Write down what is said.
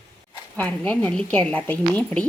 பாருங்கள், நெல்லிக்காய் எல்லாத்தையுமே இப்படி.